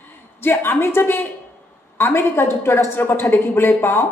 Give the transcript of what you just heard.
যে আমি যদি আমেৰিকা যুক্তৰাষ্ট্ৰৰ কথা দেখিবলৈ পাওঁ।